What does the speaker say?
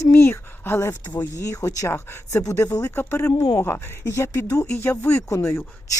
Зміг, але в твоїх очах це буде велика перемога. І я піду, і я виконую.